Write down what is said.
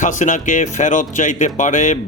হাসিনাকে ফেরত চাইতে পারে।